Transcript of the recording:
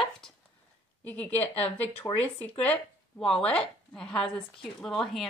You could get a Victoria's Secret wallet. It has this cute little hand.